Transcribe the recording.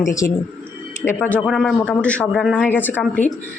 দেখিনি। এরপর যখন আমার মোটামুটি সব রান্না হয়ে গেছে কমপ্লিট,